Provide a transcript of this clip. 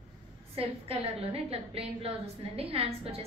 Self కలర్లోనే ఇట్లా plain blouse వస్తుందండి. హ్యాండ్స్కి వచ్చేసి.